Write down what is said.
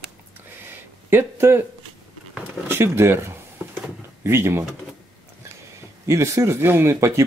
Это чеддер, видимо. Или сыр, сделанный по типу.